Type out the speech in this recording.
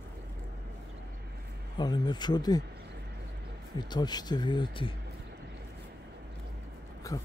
Ali me čudi, i to ćete vidjeti.